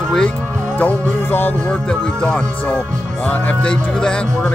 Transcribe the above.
Week. Don't lose all the work that we've done. So if they do that, we're going to